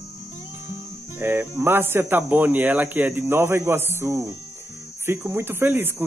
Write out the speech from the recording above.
Márcia Taboni, ela que é de Nova Iguaçu. Fico muito feliz com